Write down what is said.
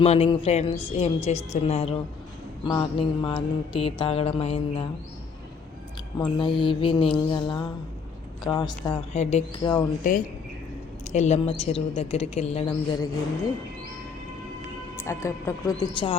Morning friends, ఏం చేస్తున్నారు? Morning morning tea తాగడం అయిందా? మొన్న ఈవినింగ్ అలా కాస్త హెడేక్గా ఉంటే ఎల్లమ్మ చెరువు దగ్గరికి వెళ్ళడం జరిగింది. అక్కడ ప్రకృతి చాలా.